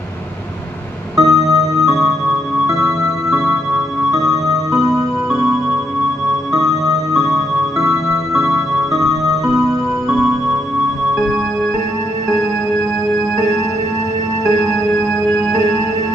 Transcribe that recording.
(no speech)